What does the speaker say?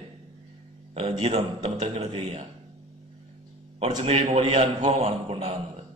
ജീവിതം നമ്മൾ തിരഞ്ഞെടുക്കുകയാണ്. അവിടെ ചെന്ന് കഴിയുമ്പോൾ വലിയ അനുഭവമാണ് നമുക്കുണ്ടാകുന്നത്.